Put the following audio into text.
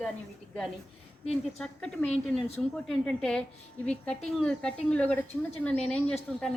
కానీ వీటికి కానీ దీనికి చక్కటి మెయింటెనెన్స్. ఇంకోటి ఏంటంటే ఇవి కటింగ్లో కూడా చిన్న చిన్న నేనేం చేస్తుంటాను.